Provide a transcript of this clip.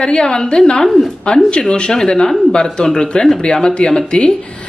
சரியாக வந்து நான் 5 நிமிஷம் இதை நான் வறுத்தோன்றிருக்கிறேன். இப்படி அமர்த்தி அமர்த்தி.